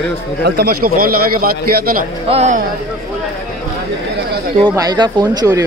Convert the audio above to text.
अल्तमश को फोन लगा के बात किया था ना। हाँ। तो भाई का फ़ोन चोरी।